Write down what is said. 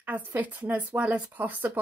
As fit and as well as possible.